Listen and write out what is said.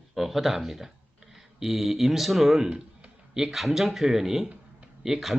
허다합니다. 이 임순은 이 감정 표현이